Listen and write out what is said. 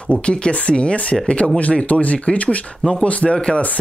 O que que é ciência é que alguns leitores e críticos não consideram que ela